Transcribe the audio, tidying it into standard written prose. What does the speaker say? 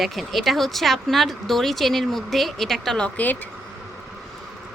দেখেন, এটা হচ্ছে আপনার দড়ি চেনের মধ্যে, এটা একটা লকেট।